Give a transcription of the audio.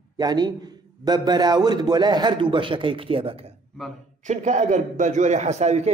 یعنی بە بەراورد بۆ لای هەردوو بەشەکەی کتێبەکە. چونکە ئەگەر بە جۆرێ حەساویکەی.